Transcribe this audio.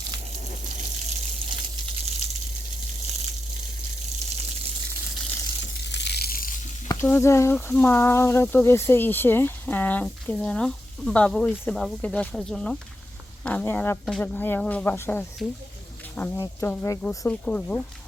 তো যাই হোক, মা ওরা তো গেছে ইসে, কি যেন বাবু হয়েছে, বাবুকে দেখার জন্য। আমি আর আপনাদের ভাইয়া হলো বাসায় আছি। আমি একটু হবে গোসল করব।